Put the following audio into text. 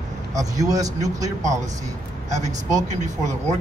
of U.S. nuclear policy, having spoken before the